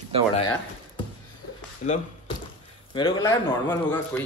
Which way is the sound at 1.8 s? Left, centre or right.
Left.